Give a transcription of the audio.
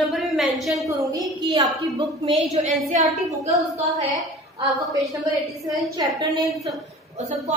Number भी mention करूंगी कि आपकी बुक में जो एनसीईआरटी बुक है उसका है आपका page number 87, chapter name सबको।